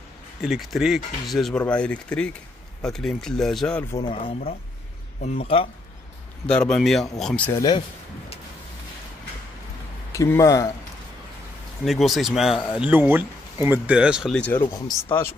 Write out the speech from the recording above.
Électrique، الزجاج بربعه électrique، la clim، ثلاجه، ال volant عامرة والنقا، ضربه 105,000. كما négociيت مع الأول وما داهاش، خليتها له ب 15.